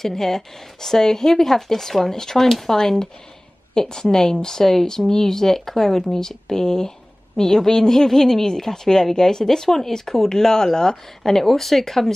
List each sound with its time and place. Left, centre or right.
0.0 s a woman's voice: centre
11.3 s a woman's voice: centre